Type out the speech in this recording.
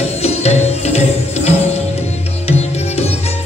(no speech)